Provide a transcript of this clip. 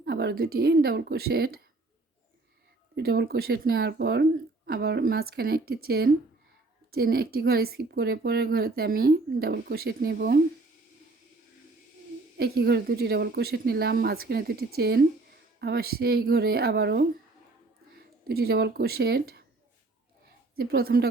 আবার দুটি double crochet. Double crochet নেওয়ার পর আবার মাঝখানে একটি চেন, চেনে একটি ঘর স্কিপ করে পরের ঘরেতে আমি ডাবল ক্রোশেট নেব। একই ঘরে দুটি ডাবল ক্রোশেট নিলাম, মাঝখানে দুটি চেন, আবার সেই ঘরে আবারও দুটি ডাবল ক্রোশেট। যে প্রথমটা।